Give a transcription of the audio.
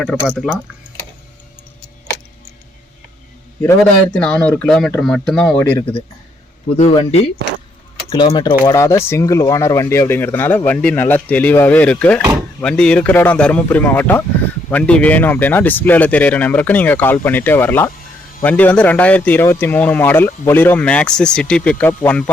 பார்த்துக்கலாம். 20,400 கிலோமீட்டர் மட்டும்தான் ஓடி இருக்குது. புது வண்டி, கிலோமீட்டர் ஓடாத சிங்கிள் ஓனர் வண்டி அப்படிங்கிறதுனால வண்டி நல்லா தெளிவாகவே இருக்குது. வண்டி இருக்கிற இடம் தருமபுரி மாவட்டம். வண்டி வேணும் அப்படின்னா டிஸ்பிளேல தெரியிற நம்பருக்கு நீங்கள் கால் பண்ணிகிட்டே வரலாம். வண்டி வந்து 2023 model Bolero Max city pickup 1.